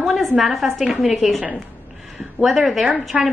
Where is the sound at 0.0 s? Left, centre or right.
Centre.